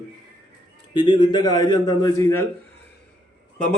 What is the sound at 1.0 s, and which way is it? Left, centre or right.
Speech, centre.